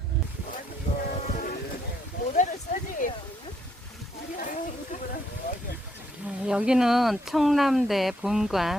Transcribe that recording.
모자를 써지. 여기는 청남대 본관.